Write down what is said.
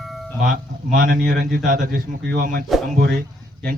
माननीय रणजितदादा देशमुख युवा मंच अंभोरे.